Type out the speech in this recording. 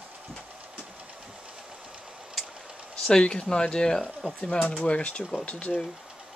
So you get an idea of the amount of work I've still got to do.